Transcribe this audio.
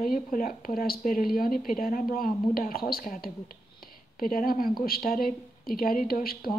پر از بریلیان پدرم را عمو درخواست کرده بود. پدرم انگشتر دیگری داشت.